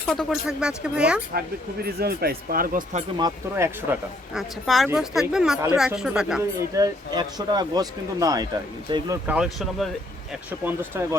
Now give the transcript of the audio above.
কত করে থাকবে আজকে ভাইয়া? থাকবে খুবই রিজনেবল প্রাইস, পার গজ থাকবে মাত্র 100 টাকা। আচ্ছা, পার গজ থাকবে মাত্র 100 টাকা। এটা 100 টাকা গজ কিন্তু না, এটা এগুলোর কালেকশন আমরা 150 টাকা।